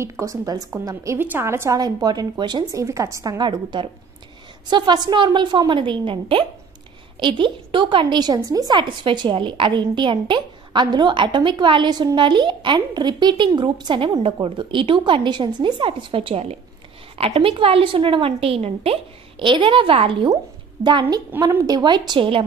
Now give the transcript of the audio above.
వీటి కోసం తెలుసుకుందాం. ఇవి చాలా చాలా ఇంపార్టెంట్ క్వశ్చన్స్, ఇవి ఖచ్చితంగా అడుగుతారు. So first normal form అనేది ఏంటంటే ఇది టూ కండిషన్స్ని సాటిస్ఫై చేయాలి. అది ఏంటి అంటే అందులో అటామిక్ వాల్యూస్ ఉండాలి and repeating groups అనేవి ఉండకూడదు. ఈ టూ కండిషన్స్ని సాటిస్ఫై చేయాలి. అటామిక్ వాల్యూస్ ఉండడం అంటే ఏంటంటే ఏదైనా వాల్యూ దాన్ని మనం డివైడ్ చేయలేము.